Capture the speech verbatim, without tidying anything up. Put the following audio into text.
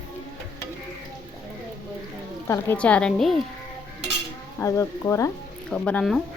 తలకాయ చారండి, అదొక కూర, కొబ్బరన్నం.